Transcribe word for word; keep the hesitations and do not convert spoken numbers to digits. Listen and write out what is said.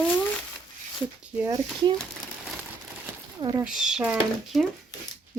Цукерки, рошенки.